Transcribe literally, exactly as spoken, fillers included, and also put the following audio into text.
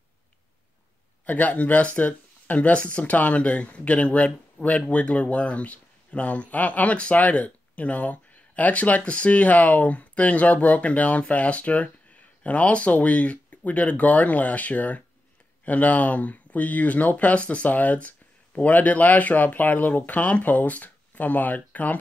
I got invested, invested some time into getting red, red wiggler worms, and um, I, I'm excited. You know, I actually like to see how things are broken down faster. And also, we, we did a garden last year, and um, we used no pesticides. But what I did last year, I applied a little compost from my compost.